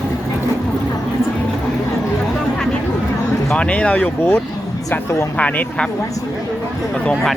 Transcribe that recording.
ตอนนี้เราอยู่บูธกระทรวงพาณิชย์ครับ กระทรวงพา